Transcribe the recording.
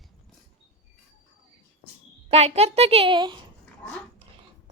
काय करतं गे?